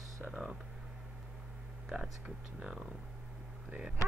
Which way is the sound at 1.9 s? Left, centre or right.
Right.